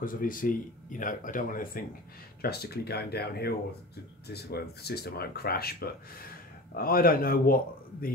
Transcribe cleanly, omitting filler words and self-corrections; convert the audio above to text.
Because obviously, you know, I don't want to think drastically going downhill, or well, the system won't crash, but I don't know what the